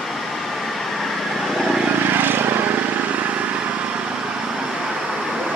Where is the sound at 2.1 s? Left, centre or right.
Right.